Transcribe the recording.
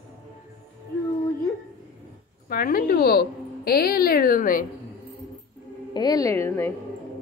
1 2 A അല്ലേ എഴുതുന്നേ? A അല്ലേ എഴുതുന്നേ?